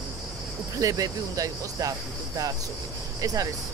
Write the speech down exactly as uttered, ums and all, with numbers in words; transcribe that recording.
უფლებები უნდა იყოს დაცული. ეს არის.